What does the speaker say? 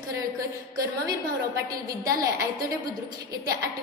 खरळकर, कर्मवीर भाऊराव पाटील विद्यालय, आयतोडे बुद्रुक येथे.